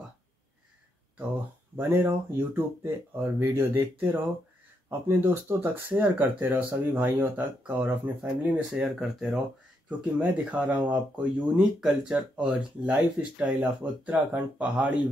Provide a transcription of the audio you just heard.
तो बने रहो यूट्यूब पे और वीडियो देखते रहो, अपने दोस्तों तक शेयर करते रहो, सभी भाइयों तक, और अपने फैमिली में शेयर करते रहो, क्योंकि मैं दिखा रहा हूँ आपको यूनिक कल्चर और life style of Uttarakhand पहाड़ी।